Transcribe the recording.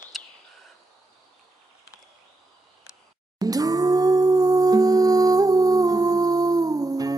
Du.